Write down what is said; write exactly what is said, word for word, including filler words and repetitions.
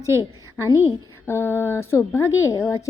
आणि सौभाग्य.